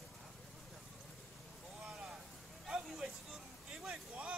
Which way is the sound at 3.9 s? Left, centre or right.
Right.